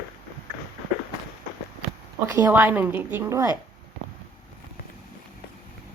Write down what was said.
โอเค Y 1จริง ๆ ด้วย